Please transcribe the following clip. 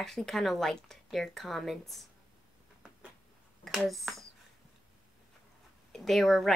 Actually kind of liked their comments because they were right.